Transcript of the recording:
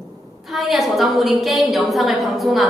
타인의 저작물인 게임 영상을 방송하는.